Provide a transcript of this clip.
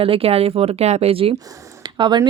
Cauliflower, cabbage అవన్నీ.